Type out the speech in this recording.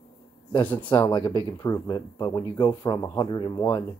Doesn't sound like a big improvement, but when you go from 101